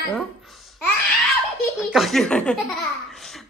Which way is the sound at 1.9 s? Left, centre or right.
Centre.